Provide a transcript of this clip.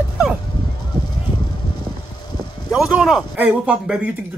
Yo, what's going on? Hey, what's poppin', baby? You think you could